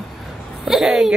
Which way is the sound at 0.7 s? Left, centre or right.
Centre.